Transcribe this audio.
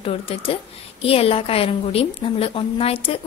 കൊടുത്തിട്ട് ഈ എല്ലാ കയറും കൂടിയും നമ്മൾ ഒന്നായിട്ട്.